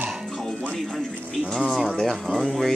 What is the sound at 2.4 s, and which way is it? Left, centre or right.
Speech, centre.